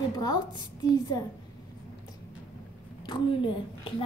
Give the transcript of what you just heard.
Ihr braucht diese grüne.